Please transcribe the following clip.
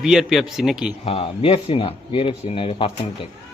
BRPFC নাকি? হ্যাঁ, BFC না, বিআরএফসি না, এটা পার্সোনাল ট্যাগ।